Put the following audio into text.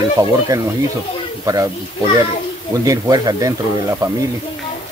El favor que nos hizo para poder unir fuerzas dentro de la familia.